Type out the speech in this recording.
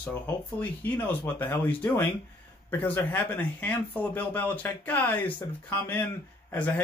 So hopefully he knows what the hell he's doing, because there have been a handful of Bill Belichick guys that have come in as a head